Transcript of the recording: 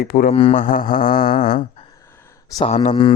Puram మహః. Sananda.